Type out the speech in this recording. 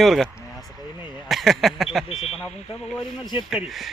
बरं का? नाही, असं काही नाही आहे. असं म्हणण्याचा उद्देश आहे, पण आपण काय ओरिजिनल शेतकरी.